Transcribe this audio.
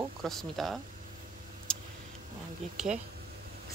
그렇습니다. 여기 이렇게.